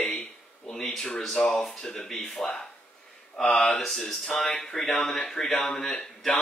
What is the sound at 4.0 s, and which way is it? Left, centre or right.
Speech, centre.